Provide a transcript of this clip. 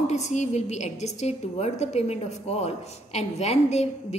Received will be adjusted toward the payment of call, and when they